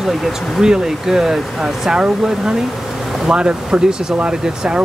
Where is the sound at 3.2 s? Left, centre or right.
Centre.